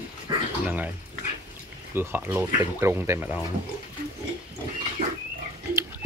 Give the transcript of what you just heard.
ហ្នឹងហើយគឺហក់លោតពេញទ្រុងតែម្ដង។